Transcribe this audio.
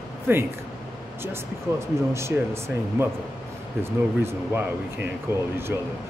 Think, just because we don't share the same mother, there's no reason why we can't call each other.